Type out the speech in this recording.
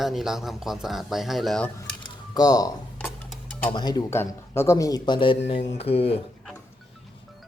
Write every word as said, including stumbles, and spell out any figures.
นี่ล้างทำความสะอาดไปให้แล้ว ก็ เอามาให้ดูกัน แล้วก็มีอีกประเด็นหนึ่งคือ